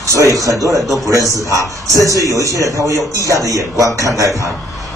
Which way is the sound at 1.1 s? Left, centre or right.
Right.